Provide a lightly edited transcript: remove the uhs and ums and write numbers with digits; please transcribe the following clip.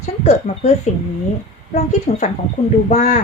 ฉันเกิดมาเพื่อสิ่งนี้ ลองคิดถึงฝันของคุณดูบ้าง